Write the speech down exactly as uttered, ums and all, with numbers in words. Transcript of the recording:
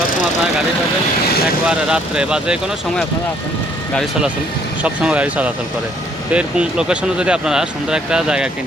সবসময় আপনারা গাড়ি পাবেন, একবার রাত্রে বা যে কোনো সময় আপনারা আসেন, গাড়ি চলাচল সবসময় গাড়ি চলাচল করে। তো এরকম লোকেশনে যদি আপনারা সুন্দর একটা জায়গা কিনে।